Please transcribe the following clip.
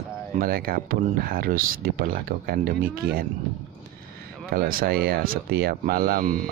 Mereka pun harus diperlakukan demikian. Kalau saya setiap malam